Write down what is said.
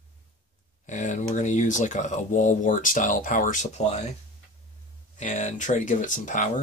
And we're going to use like a wall wart style power supply and try to give it some power.